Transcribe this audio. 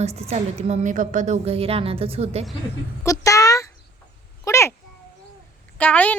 मस्ती चालू होती. मम्मी पप्पा दोघंही रानातच होते. कुत्ता कुठे? काळी.